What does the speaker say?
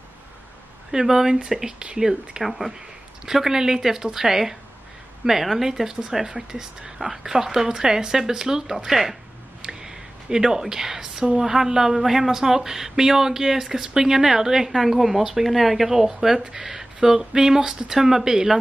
Det behöver inte se äcklig ut kanske. Klockan är lite efter 3. Mer än lite efter 3 faktiskt. Ja, kvart över 3. Sebbe slutar 3 idag. Så han lär väl vara hemma snart. Men jag ska springa ner direkt när han kommer. Och springa ner i garaget. För vi måste tömma bilen.